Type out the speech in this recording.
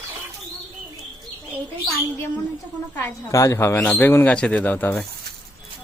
এইটাই পানি দিয়ে মনে হচ্ছে কোনো কাজ হবে। কাজ হবে না, বেগুন গাছে দিয়ে দাও তবে।